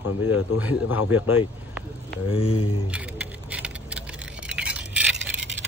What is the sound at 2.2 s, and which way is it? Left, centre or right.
Speech, left.